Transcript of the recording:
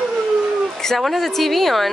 Because that one has a TV on.